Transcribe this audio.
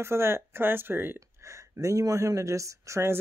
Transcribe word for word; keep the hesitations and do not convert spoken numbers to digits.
For that class period. Then you want him to just transition.